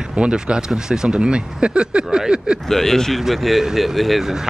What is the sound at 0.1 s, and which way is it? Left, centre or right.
Speech, centre.